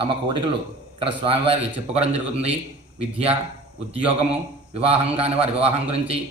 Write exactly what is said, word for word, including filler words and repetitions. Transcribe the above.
తమ కోరికలు ఇక్కడ స్వామివారికి చెప్పుకోవడం జరుగుతుంది. విద్య, ఉద్యోగము, వివాహం కాని వారి వివాహం గురించి.